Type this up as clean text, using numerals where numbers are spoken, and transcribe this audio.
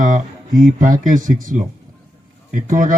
ఈ ప్యాకేజ్ 6లో ఎక్కువగా.